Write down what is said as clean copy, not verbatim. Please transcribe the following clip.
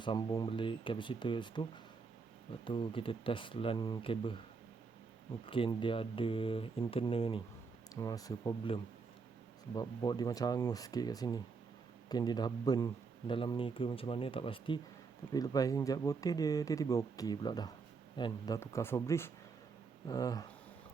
Sambung balik kapasitor kat situ. Lepas tu kita test LAN cable. Mungkin dia ada internal ni masa problem, sebab board dia macam hangus sikit kat sini. Mungkin dia dah burn dalam ni ke macam mana, tak pasti. Tapi lepas injap voltage dia tiba-tiba okey pula dah kan. Dah tukar sawbridge.